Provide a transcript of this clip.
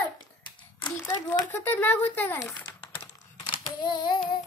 लीकट बहुत खतरनाक होता है गाइस।